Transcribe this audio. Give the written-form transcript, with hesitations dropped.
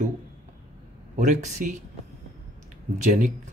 Orexigenic.